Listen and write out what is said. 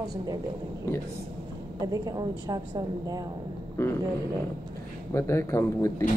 They're building here. Yes. Like they can only chop something down and build it up. But that comes with the